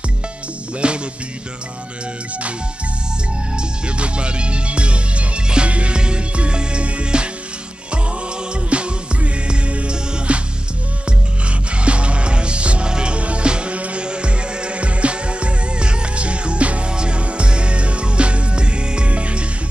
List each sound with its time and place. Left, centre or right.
0.7 s music: right
3.5 s music: right
8.5 s music: right